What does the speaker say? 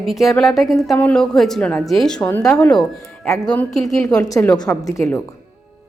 বিকেলবেলাটা কিন্তু তেমন লোক হয়েছিল না, যেই সন্ধ্যা হলো একদম কিলকিল করছে লোক, সব দিকে লোক।